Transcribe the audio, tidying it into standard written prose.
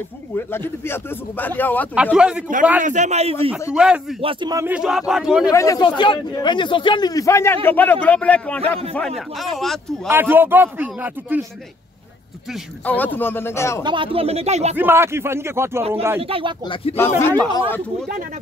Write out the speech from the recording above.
Ifungwe, lakini pia hatuwezi kubali hao watu. Hatuwezi kubali. Tunasema hivi. Hatuwezi. Wasimamishwe hapa tuone Wenye Sossion nilifanya ndio bado Globeleq wanataka kufanya. Hao watu Hatuogopi na hatutishwi. Tutishwi. Hao watu ni wamenengai hawa. Na watu wa Menengai wako. Lazima haki ifanyike kwa watu wa Rongai. Menengai wako. Lakini Lazima. hao watu wote. Kulingana na.